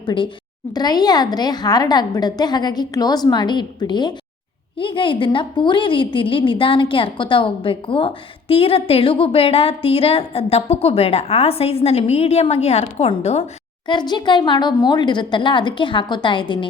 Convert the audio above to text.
ಬಿಡಿ. ಡ್ರೈ ಆದರೆ ಹಾರ್ಡ್ ಆಗಿಬಿಡುತ್ತೆ, ಹಾಗಾಗಿ ಕ್ಲೋಸ್ ಮಾಡಿ ಇಟ್ಬಿಡಿ. ಈಗ ಇದನ್ನು ಪೂರಿ ರೀತಿಲಿ ನಿಧಾನಕ್ಕೆ ಹರ್ಕೋತಾ ಹೋಗಬೇಕು. ತೀರ ತೆಳುಗು ಬೇಡ, ತೀರ ದಪ್ಪಕ್ಕೂ ಬೇಡ, ಆ ಸೈಜ್ನಲ್ಲಿ ಮೀಡಿಯಮ್ ಆಗಿ ಹರ್ಕೊಂಡು ಕರ್ಜಿಕಾಯಿ ಮಾಡೋ ಮೋಲ್ಡ್ ಇರುತ್ತಲ್ಲ, ಅದಕ್ಕೆ ಹಾಕೋತಾ ಇದ್ದೀನಿ.